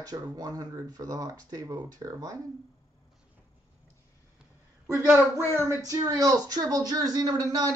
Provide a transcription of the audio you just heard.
Out of 100 for the Hawks, Teuvo Teravainen. We've got a rare materials triple jersey number to